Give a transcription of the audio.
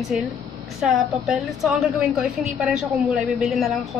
Pencil sa papel. So, ang gagawin ko, if hindi pa rin siya kumulay, bibili na lang ako.